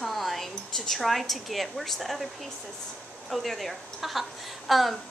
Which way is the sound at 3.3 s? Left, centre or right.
Centre.